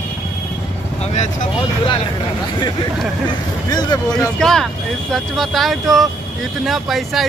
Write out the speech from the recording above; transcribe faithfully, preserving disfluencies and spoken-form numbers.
हमें अच्छा बहुत बुरा लग रहा था, दिल से बोल रहा। इसका सच बताएं तो इतना पैसा।